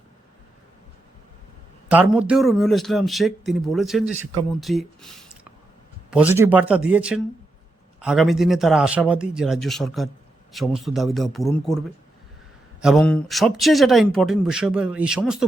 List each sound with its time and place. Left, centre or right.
1.9 s speech: centre
12.8 s speech: centre